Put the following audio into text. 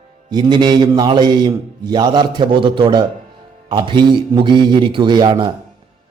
ഇന്നിനെയും നാളെയെയും യാഥാർത്ഥ്യബോധത്തോട് അഭിമുഖീകരിക്കുകയാണ്.